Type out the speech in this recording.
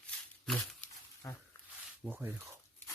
Mo. Ha? Mo khai.